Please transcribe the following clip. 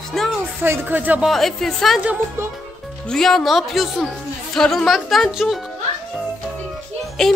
Ne alsaydık acaba Efe? Sence mutlu? Rüya ne yapıyorsun? Sarılmaktan çok.